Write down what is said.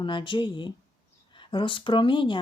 Nadziei rozpromienia.